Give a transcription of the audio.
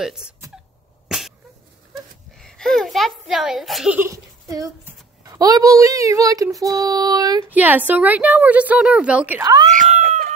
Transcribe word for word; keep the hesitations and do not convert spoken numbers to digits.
That's so easy. Oops. I believe I can fly. Yeah, so right now we're just on our balcony. Ah!